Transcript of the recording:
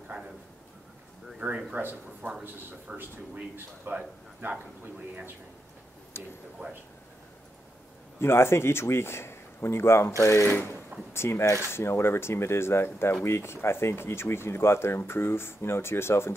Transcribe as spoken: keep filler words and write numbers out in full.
Kind of very impressive performances the first two weeks, but not completely answering the, the question. You know, I think each week when you go out and play Team X, you know, whatever team it is that, that week, I think each week you need to go out there and prove, you know, to yourself and